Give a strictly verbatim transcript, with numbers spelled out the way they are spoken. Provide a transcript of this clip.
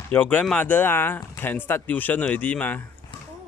Your grandmother ah can start tuition already 嘛？